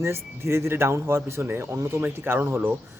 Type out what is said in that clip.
business ধীরে ধীরে down হওয়ার পিছনে অন্যতম একটি কারণ হলো